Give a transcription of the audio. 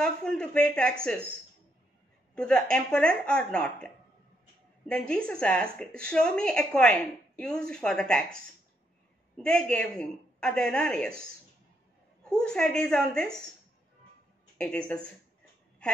Lawful to pay taxes to the emperor or not? Then Jesus asked, "Show me a coin used for the tax." They gave him a denarius. "Whose head is on this?" "It is the head